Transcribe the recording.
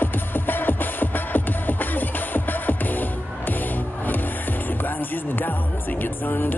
She grinds you down till you turn.